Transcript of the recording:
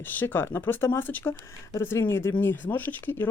Шикарна проста масочка, розрівнює дрібні зморшечки і